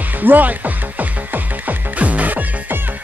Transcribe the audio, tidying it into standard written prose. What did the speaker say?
Right.